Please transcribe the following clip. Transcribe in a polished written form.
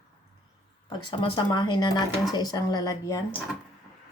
Pagsama-samahin na natin sa isang lalagyan.